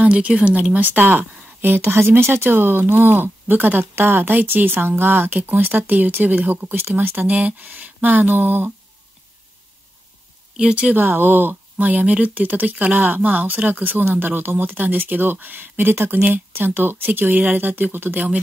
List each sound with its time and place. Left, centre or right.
0.0 s speech: centre
10.5 s speech: centre